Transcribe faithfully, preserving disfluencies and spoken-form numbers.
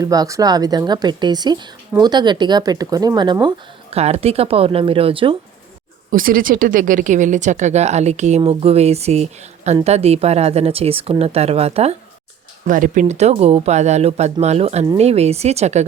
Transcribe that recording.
బాక్స్లో ఆ విధంగా పెట్టేసి మూత గట్టిగా పెట్టుకొని మనము కార్తీక పౌర్ణమి రోజు ఉసిరి చెట్టు దగ్గరికి వెళ్ళి చక్కగా అలికి ముగ్గు వేసి అంతా దీపారాధన చేసుకున్న తర్వాత వరిపిండితో గోవు పాదాలు, పద్మాలు అన్నీ వేసి చక్కగా.